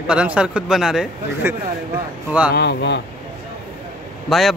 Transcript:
परम सर खुद बना रहे। वाह वाह वाह। भाई।